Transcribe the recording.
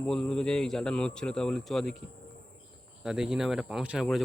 বললো যে এই জালটা নড়ছিল, তা বলি চ দেখি। তা দেখি না একটা পাঁচ টাকা পড়েছে।